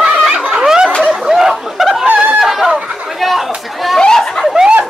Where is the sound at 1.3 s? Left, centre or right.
Centre.